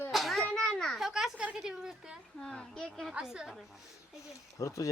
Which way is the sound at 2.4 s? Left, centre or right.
Centre.